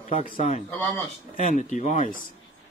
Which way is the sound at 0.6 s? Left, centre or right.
Centre.